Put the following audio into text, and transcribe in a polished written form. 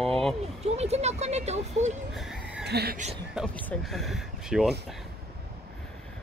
Do you want me to knock on the door for you? Actually, that would be so funny. If you want.